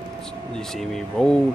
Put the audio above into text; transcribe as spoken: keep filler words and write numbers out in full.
You see me roll.